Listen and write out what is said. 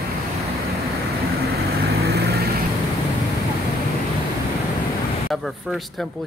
Have our first temple